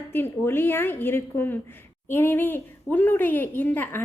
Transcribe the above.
ஒளியாய் இருக்கும். எனவே உன்னுடைய இந்த